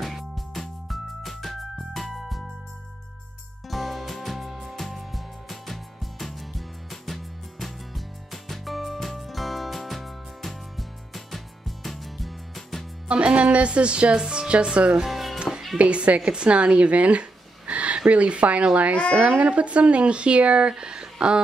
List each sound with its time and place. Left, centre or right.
0.0 s music: centre
3.6 s music: centre
13.1 s a woman's voice: right
15.0 s music: centre
15.8 s a woman's voice: right